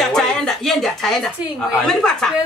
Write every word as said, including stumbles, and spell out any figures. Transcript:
Ataenda, yeye ndiye ataenda. Umenipata?